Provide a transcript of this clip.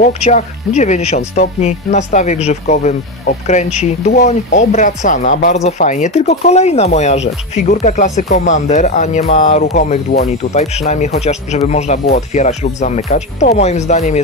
Łokciach 90 stopni, na stawie grzywkowym obkręci, dłoń obracana, bardzo fajnie, tylko kolejna moja rzecz. Figurka klasy Commander, a nie ma ruchomych dłoni tutaj, przynajmniej chociaż żeby można było otwierać lub zamykać. To moim zdaniem jest